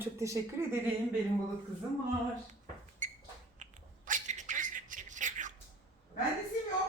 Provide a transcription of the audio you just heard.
Çok teşekkür ederim. Benim bulut kızım var. Ben de seviyorum.